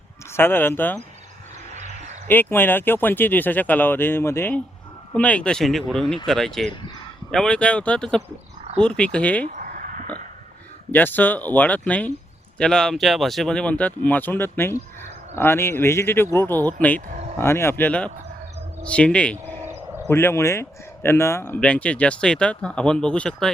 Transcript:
साधारणतः एक महिना किंवा 25 दिवसाच्या कालावधीमध्ये पुन्हा एकदा शेंडे खुडणी करायची आहे. यामुळे काय होतं तर तूर पीक हे जास्त वाढत नाही, त्याला आमच्या भाषेमध्ये म्हणतात माचुंडत नाही आणि व्हेजिटेटिव्ह ग्रोथ होत नाहीत आणि आपल्याला शेंडे फुडल्यामुळे त्यांना ब्रँचेस जास्त येतात. आपण बघू शकता.